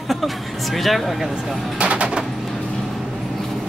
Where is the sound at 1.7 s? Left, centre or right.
Right.